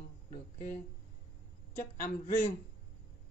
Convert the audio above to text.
Được cái chất âm riêng.